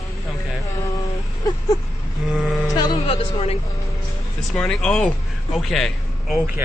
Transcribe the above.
Okay. Oh. Tell them about this morning. This morning? Oh, okay. Okay.